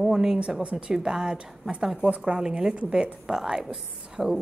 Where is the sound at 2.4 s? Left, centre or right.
Centre.